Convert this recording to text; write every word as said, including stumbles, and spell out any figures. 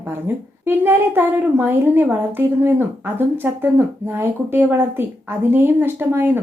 പറഞ്ഞു. പിന്നാലെ താനൊരു മയിലിനെ വളർത്തിയിരുന്നുവെന്നും അതും ചത്തെന്നും നായക്കുട്ടിയെ വളർത്തി അതിനെയും നഷ്ടമായെന്നും.